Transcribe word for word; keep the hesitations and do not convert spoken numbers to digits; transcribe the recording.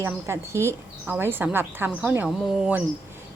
ยมกะทิเอาไว้สำหรับทำข้าวเหนียวมูน